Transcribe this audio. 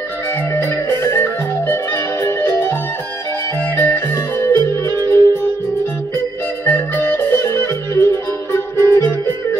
(no speech)